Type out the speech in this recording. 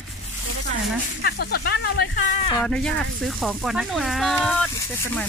นะ ผักสดๆบ้านเราเลยค่ะ ขออนุญาตซื้อของก่อนนะคะ ขนุนสด เจอกันใหม่